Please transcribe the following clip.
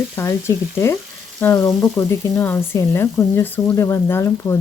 தாளிச்சிக்கிட்டு ரொம்ப கொதிக்கணும் அவசியம் இல்லை, கொஞ்சம் சூடு வந்தாலும் போதும்.